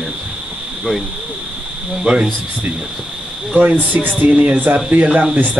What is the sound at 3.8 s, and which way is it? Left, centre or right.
Speech, right.